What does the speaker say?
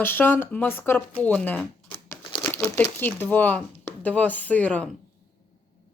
Шан маскарпоне. Отакі два сира.